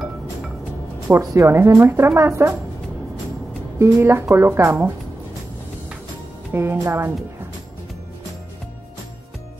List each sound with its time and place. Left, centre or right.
1.2 s a woman's voice: right
1.5 s speech: right
3.8 s speech: right
6.5 s speech: right